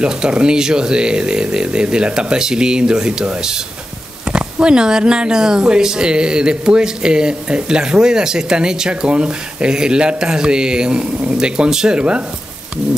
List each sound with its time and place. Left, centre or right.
0.0 s speech: centre